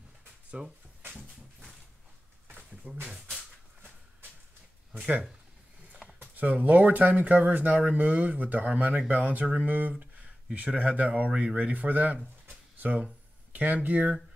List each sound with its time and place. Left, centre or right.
0.6 s speech: right
2.7 s a sound: centre
6.3 s speech: right